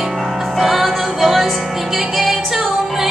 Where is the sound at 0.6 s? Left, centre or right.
Centre.